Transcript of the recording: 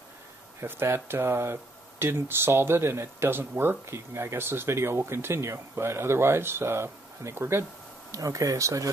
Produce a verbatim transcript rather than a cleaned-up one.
If that uh, didn't solve it and it doesn't work, you can, I guess this video will continue. But otherwise, uh, I think we're good. Okay, so I just